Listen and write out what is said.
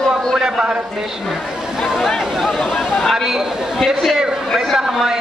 हुआ पूरे भारत देश में। अभी फिर से वैसा हमारे।